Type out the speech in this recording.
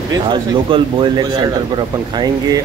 आज local boil egg centre पर अपन खाएंगे।